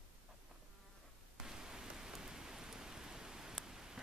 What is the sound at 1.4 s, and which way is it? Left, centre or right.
Rain, centre.